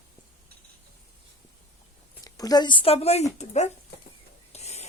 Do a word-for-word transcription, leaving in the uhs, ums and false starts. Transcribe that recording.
Buradan İstanbul'a gittim ben.